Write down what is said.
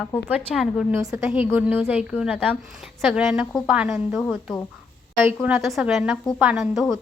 खूपच छान good news. आता ही गुड न्यूज ऐकून आता सगळ्यांना खूप आनंद होतो. ऐकून आता सगळ्यांना खूप आनंद होतो.